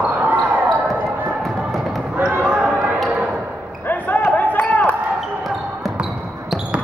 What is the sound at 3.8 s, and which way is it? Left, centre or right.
Basketball bounce, left.